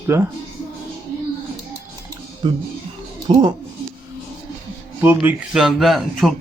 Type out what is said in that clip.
Bu bilgisayarda çok.